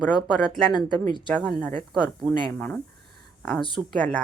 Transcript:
खोबरं परतल्यानंतर मिरच्या घालणार आहेत, करपू नये म्हणून सुक्याला.